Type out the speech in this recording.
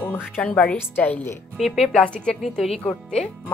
অনুষ্ঠান বাড়ির স্টাইলে। পেঁপে প্লাস্টিক চাটনি তৈরি করতে।